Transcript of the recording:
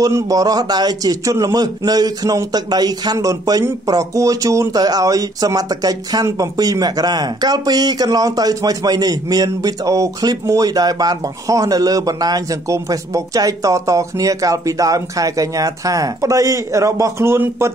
នបុរសដែលជាជនល្មើសនៅក្នុងទឹកដីខណ្ឌដូនពេញប្រគួរជូនទៅឲ្យសមត្ថកិច្ចខណ្ឌ7មករា។ កាលពីកន្លងទៅថ្មីៗនេះ មានវីដេអូឃ្លីបមួយដែលបានបង្ហោះនៅលើបណ្ដាញសង្គម Facebook ចែកតៗគ្នាកាលពីដើមខែកញ្ញាថា ប្តីរបស់ខ្លួនពិត